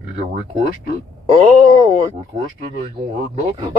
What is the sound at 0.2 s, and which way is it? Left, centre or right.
Speech, right.